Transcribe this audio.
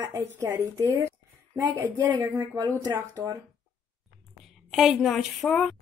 Egy kerítés, meg egy gyerekeknek való traktor. Egy nagy fa.